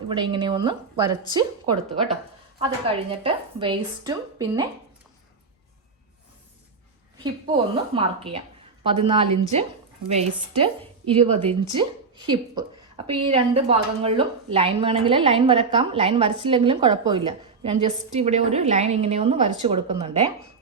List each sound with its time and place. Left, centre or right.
0.1 s a woman's voice: centre
7.2 s a woman's voice: centre
11.7 s a woman's voice: centre